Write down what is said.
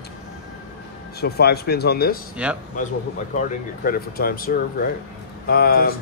So 5 spins on this? Yep. Might as well put my card in, get credit for time served, right?